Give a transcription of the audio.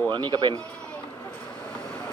แล้วนี่ก็เป็น